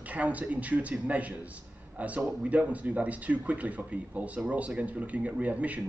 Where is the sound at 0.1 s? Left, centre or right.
Centre.